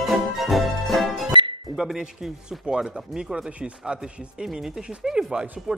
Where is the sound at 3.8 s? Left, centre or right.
Centre.